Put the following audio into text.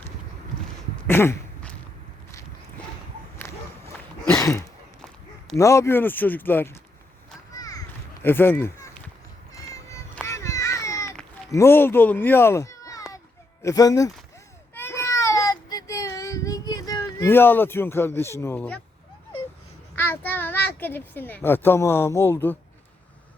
Ne yapıyorsunuz çocuklar? Efendim? Ne oldu oğlum? Niye ağla? Efendim? Beni ağlattı. Niye ağlatıyorsun kardeşini oğlum? Al tamam, al klipsini. Ha, tamam oldu.